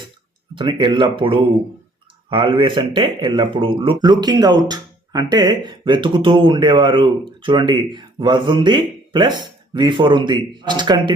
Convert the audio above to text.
అతను ఎల్లప్పుడూ, ఆల్వేస్ అంటే ఎల్లప్పుడూ. లుకింగ్ అవుట్ అంటే వెతుకుతూ ఉండేవారు. చూడండి, వజ్ ఉంది ప్లస్ V4 ఉంది. పాస్ట్.